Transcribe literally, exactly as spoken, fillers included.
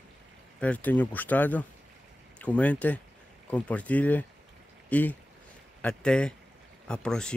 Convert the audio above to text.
Espero que tenham gostado. Comentem, compartilhem e até a próxima.